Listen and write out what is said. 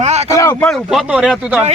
અલા, પણ ઊભો તો રે તું તો.